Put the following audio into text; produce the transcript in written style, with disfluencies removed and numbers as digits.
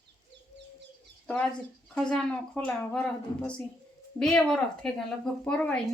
તો આજ ખજાનો ખોલા વરસ દી પછી, 2 વરસ થઈ ગયા લગભગ પરવાય.